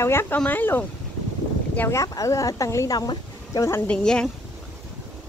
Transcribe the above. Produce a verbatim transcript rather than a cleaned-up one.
Dao gắp có máy luôn. Dao gắp ở Tân Lý Đông á, Châu Thành, Tiền Giang.